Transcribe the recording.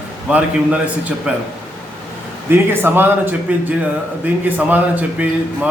వారికి ఉందనేసి చెప్పారు. దీనికి సమాధానం చెప్పి.